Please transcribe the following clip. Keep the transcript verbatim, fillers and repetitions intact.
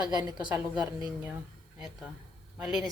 Ganito sa lugar ninyo. Ito. Malinis.